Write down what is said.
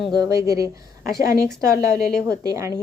वगैरे असे अनेक स्टॉल लावलेले होते आणि.